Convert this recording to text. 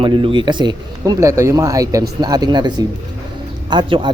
Malulugi kasi kumpleto yung mga items na ating na-receive at yung